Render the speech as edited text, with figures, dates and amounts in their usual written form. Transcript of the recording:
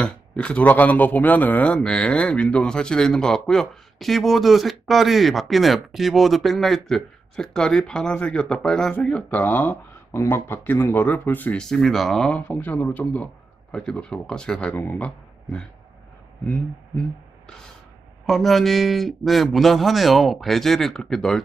이렇게 돌아가는 거 보면은, 네, 윈도우는 설치되어 있는 것 같고요. 키보드 색깔이 바뀌네요. 키보드 백라이트 색깔이 파란색이었다, 빨간색이었다, 막막 바뀌는 거를 볼 수 있습니다. Function으로 좀 더 밝게 높여볼까? 제일 밝은 건가? 네. 화면이, 네, 무난하네요. 베젤이 그렇게 넓.